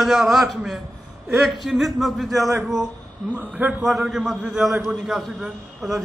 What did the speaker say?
2008 में एक चिन्हित मध्य विद्यालय को, हेडक्वार्टर के मध्य विद्यालय को निकासी।